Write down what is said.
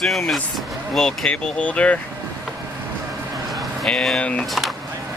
Assume is a little cable holder, and